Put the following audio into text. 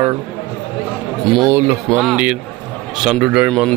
মূল মন্দিৰ চন্দ্ৰোদয় মন্দিৰ।